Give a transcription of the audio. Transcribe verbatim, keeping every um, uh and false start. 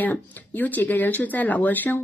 有几个人是在老挝生。